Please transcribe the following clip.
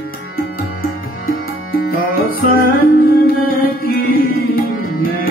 تؤ سجن کی۔